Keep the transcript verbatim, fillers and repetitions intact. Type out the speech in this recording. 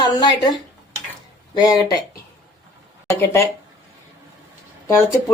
നന്നായിട്ട് വേകട്ടെ, തിളക്കട്ടെ. തിളച്ച്.